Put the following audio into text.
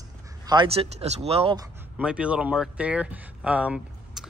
Hides it as well. There might be a little mark there.